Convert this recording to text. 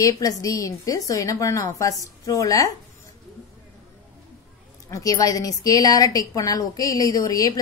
A plus D into, so என்ன பண்ணணும்? First ரோல, ஓகேவா? இதை நீ ஸ்கேலாரா டேக் பண்ணாலும் ஓகே, இல்லை இது ஒரு ஏ.